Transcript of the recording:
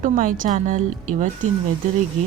To my channel. ಇವತ್ತಿನ ವೆದರಿಗೆ.